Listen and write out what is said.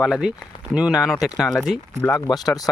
వాళ్ళది new nano technology blockbuster.